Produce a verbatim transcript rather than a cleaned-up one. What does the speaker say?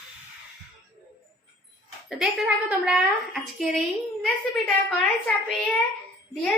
তো দেখতে থাকো তোমরা আজকের এই রেসিপিটা। কড়াই চাপিয়ে দিয়ে।